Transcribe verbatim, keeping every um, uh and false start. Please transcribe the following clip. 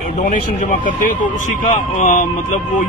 Donation जमा करते हैं तो उसी का आ, मतलब वो।